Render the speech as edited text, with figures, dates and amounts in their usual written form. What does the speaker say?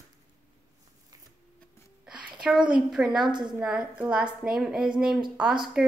I can't really pronounce his last name. His name's Oscar.